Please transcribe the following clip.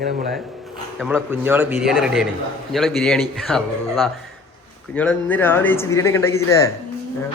നമ്മളെ കുഞ്ഞോളെ ബിരിയാണി റെഡിയാണ്. കുഞ്ഞോളെ ബിരിയാണി, അല്ല കുഞ്ഞോളെ ഇന്ന് രാവിലെ ചേച്ചി ബിരിയാണി ഒക്കെ ഉണ്ടാക്കിച്ചില്ലേ?